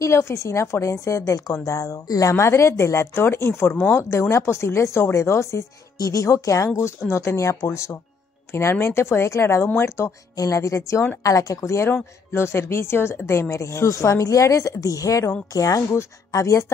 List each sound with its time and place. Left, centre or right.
0.0 s a woman's voice: left
10.3 s a woman's voice: left